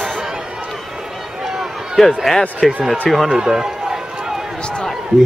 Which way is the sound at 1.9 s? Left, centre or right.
Centre.